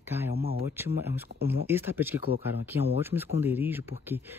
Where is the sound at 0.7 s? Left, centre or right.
Centre.